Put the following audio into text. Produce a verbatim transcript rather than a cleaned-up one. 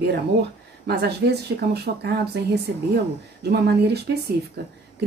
Amor, mas às vezes ficamos focados em recebê-lo de uma maneira específica.